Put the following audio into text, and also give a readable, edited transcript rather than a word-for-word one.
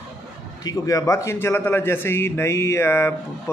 ठीक हो गया। बाकी इंशाअल्लाह ताला जैसे ही नई।